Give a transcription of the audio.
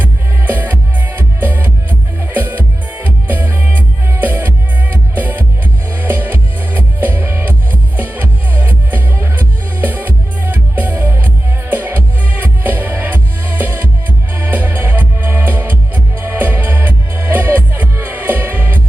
แม่บุษบา